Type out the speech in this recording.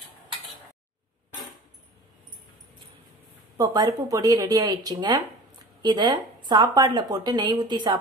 இப்போ பருப்பு பொடி ரெடி ஆயிடுச்சுங்க. இதை சாப்பாடில் போட்டு நெய் ஊற்றி.